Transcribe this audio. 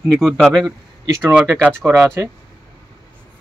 নিখুঁতভাবে স্টোন ওয়ার্কের কাজ করা আছে।